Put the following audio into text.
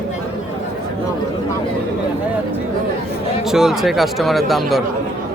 চলছে কাস্টমারের দাম দর।